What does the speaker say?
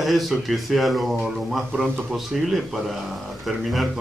Es eso, que sea lo más pronto posible para terminar con